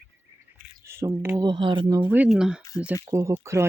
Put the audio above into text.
Щоб було гарно видно, з якого краю.